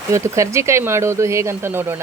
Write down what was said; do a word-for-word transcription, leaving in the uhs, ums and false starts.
ಇವತ್ತು ಕರ್ಜಿಕಾಯಿ ಮಾಡೋದು ಹೇಗಂತ ನೋಡೋಣ.